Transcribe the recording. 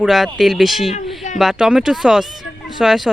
পুরা তেল বেশি, বা tomato sauce, soya sauce.